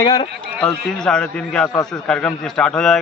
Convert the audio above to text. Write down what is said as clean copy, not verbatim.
कल 3 साढ़े 3 के आसपास से कार्यक्रम स्टार्ट हो जाएगा।